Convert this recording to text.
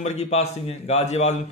Number की passing है। गाजियाबाद में।